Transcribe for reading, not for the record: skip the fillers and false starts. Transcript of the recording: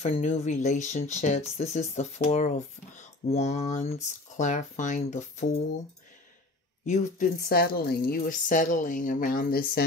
For new relationships. This is the Four of Wands, clarifying the Fool. You've been settling. You were settling around this.